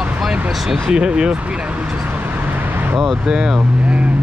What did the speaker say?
Fine, but she And she hit you? Speed and we just fucking. Oh, damn. Yeah.